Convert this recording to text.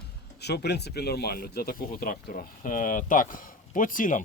Що, в принципі, нормально для такого трактора. Так, по цінам.